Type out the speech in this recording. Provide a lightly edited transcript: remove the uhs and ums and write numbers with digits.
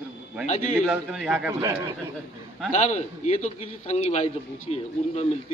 वहीं दिल्ली बुला लेते, यहाँ क्या बुलाया है? सर ये तो किसी संगी भाई से पूछिए, उन पर मिलती।